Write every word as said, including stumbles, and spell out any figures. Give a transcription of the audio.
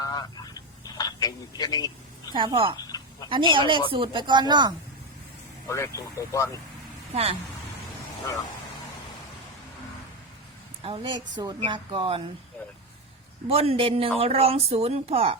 ให้อีกเที่ยนึง ค่ะพ่อ อันนี้เอาเลขสูตรไปก่อนเนาะ เอาเลขสูตรไปก่อน ค่ะ เออ เอาเลขสูตรมาก่อน เออ บนเด่นหนึ่งรองศูนย์พ่อ